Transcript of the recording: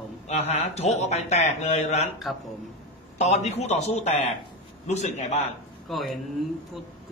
อ่าฮะโชกออกไปแตกเลยตอนนั้น ครับผม ตอนที่คู่ต่อสู้แตกรู้สึกไงบ้าง ก็เห็นผู้